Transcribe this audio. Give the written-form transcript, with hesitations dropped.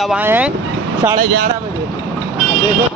अब आए हैं 11:30 बजे। देखो।